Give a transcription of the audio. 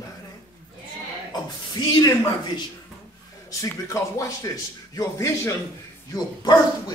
I'm feeding my vision. See, because watch this. Your vision, you're birthed with.